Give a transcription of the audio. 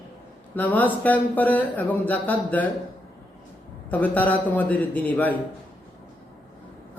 নামাজ কায়েম করে এবং যাকাত দেয়, তবে তারা তোমাদের দ্বীনি ভাই।